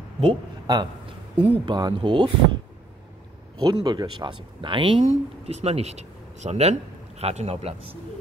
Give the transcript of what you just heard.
Wo? Ah, U-Bahnhof Rothenburger Straße. Nein, diesmal nicht, sondern Rathenauplatz.